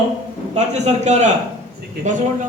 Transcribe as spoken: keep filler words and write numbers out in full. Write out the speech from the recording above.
ರಾಜ್ಯ ಸರ್ಕಾರ ಬಸವಣ್ಣ.